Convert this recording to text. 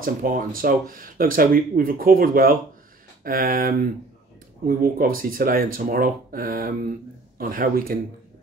Important. So, like I said, we've recovered well. We work obviously today and tomorrow on how we can